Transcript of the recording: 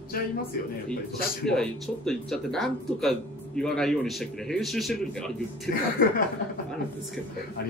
ちゃいますよね、やっぱり。言っちゃっては、ちょっと言っちゃって、なんとか言わないようにしたけど、編集してる時に、あれ言ってるなとあるんですけど。あり。